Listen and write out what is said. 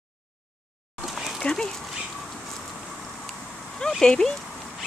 Come here. Hi, baby.